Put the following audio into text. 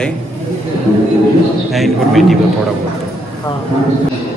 है, इन्फॉर्मेटिव है थोड़ा बहुत। हाँ।